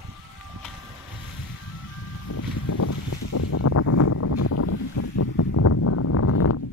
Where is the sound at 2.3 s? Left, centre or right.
Left.